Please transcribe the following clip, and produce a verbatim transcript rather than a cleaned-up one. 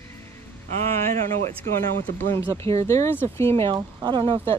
I don't know what's going on with the blooms up here. There is a female. I don't know if that